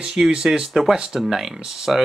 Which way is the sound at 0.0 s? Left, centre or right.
Centre.